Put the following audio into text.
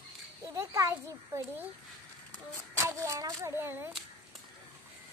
ഇത് കരിപ്പൊടി, കരിയണ പൊടിയാണ്.